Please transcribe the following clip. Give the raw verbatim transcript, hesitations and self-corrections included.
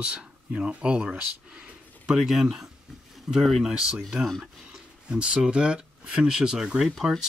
You know, all the rest. But again, very nicely done. And so that finishes our gray parts.